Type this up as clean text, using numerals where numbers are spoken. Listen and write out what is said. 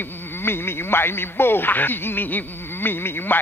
Meeny, miny, mo. Eeny, meeny, miny.